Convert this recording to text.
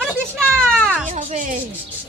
This না। কি হবে?